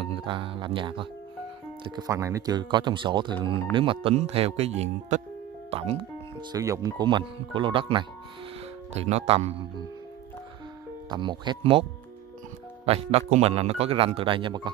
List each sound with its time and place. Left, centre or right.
0.0 s speech: centre
11.1 s speech: centre
12.8 s speech: right